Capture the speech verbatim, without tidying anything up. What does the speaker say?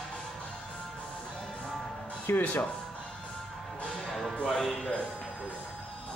急所。ろく割ぐらいですね。